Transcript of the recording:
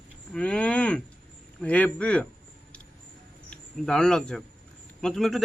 Heavy দারুণ লাগছে। তুমি একটু।